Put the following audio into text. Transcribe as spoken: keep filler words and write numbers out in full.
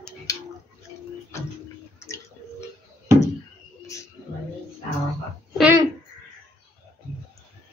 Mm.